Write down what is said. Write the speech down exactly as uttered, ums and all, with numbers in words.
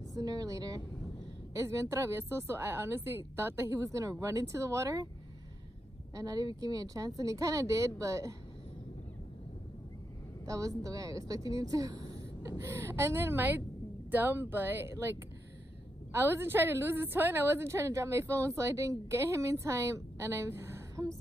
Sooner or later. Es bien travieso, so I honestly thought that he was gonna run into the water and not even give me a chance, and he kind of did, but that wasn't the way I was expecting him to. And then my dumb butt, like, I wasn't trying to lose his toy and I wasn't trying to drop my phone, so I didn't get him in time, and I'm, I'm